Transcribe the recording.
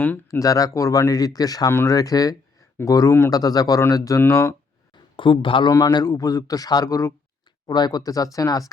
যারা কোরবানির ঈদকে সামনে রেখে গরু মোটাতাজাকরণের জন্য খুব ভালো মানের উপযুক্ত ষাঁড় গরু ক্রয় করতে চাচ্ছেন, আজকে।